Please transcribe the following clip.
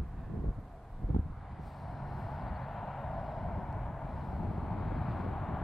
(no speech)